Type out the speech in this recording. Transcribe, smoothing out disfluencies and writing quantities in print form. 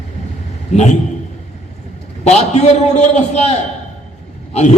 नाही, पाठीवर रोडवर बसलाय आणि.